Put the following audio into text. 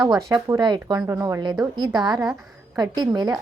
ವರ್ಷ ಪೂರ ಇಟ್ಕೊಂಡ್ರೂ ಒಳ್ಳೆಯದು. ಈ ದಾರ ಕಟ್ಟಿದ ಮೇಲೆ.